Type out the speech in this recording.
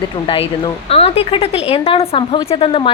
ചെയ്തിട്ടുണ്ടായിരുന്നു. ആദ്യഘട്ടത്തിൽ എന്താണ് സംഭവിച്ചതെന്ന്.